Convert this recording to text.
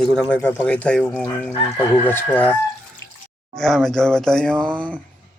Hindi ko na may papakita yung paghugas ko ha. Ayan, may dalawa tayong.